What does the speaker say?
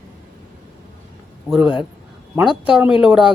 ஒருவர் மனத்தாழ்மையுள்ளவராக.